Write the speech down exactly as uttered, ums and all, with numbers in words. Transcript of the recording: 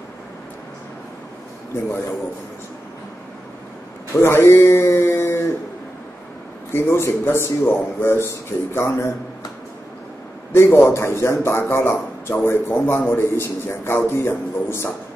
另外有個咁嘅事，佢喺見到成吉思汗嘅期間咧，呢個提醒大家啦，就係講翻我哋以前成日教啲人老實。